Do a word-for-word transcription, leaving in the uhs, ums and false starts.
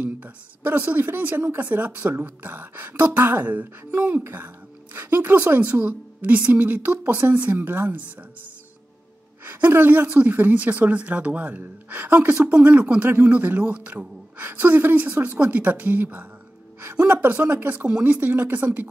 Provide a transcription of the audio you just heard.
Pero su diferencia nunca será absoluta, total, nunca. Incluso en su disimilitud poseen semblanzas. En realidad su diferencia solo es gradual, aunque supongan lo contrario uno del otro. Su diferencia solo es cuantitativa. Una persona que es comunista y una que es anticomunista.